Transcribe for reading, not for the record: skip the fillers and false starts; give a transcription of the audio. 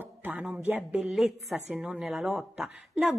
Non vi è bellezza se non nella lotta. La